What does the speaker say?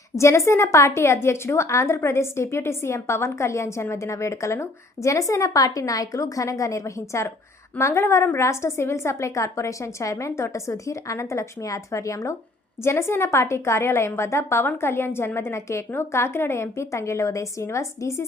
Janasena party అధ్యక్షుడు, Andhra Pradesh deputy CM Pawan Kalyan జన్మదిన వేడుకలను జనసేన పార్టీ నాయకులు ఘనంగా నిర్వహించారు. మంగళవారం రాష్ట్ర civil supply corporation chairman తోట సుధీర్ అనంతలక్ష్మి ఆధ్వర్యంలో జనసేన పార్టీ కార్యాలయం వద్ద పవన్ కళ్యాణ్ జన్మదిన కేక్ను కాకినాడ ఎంపీ తంగెళ్ల ఉదయ్ శ్రీనివాస్, డీసీసీ.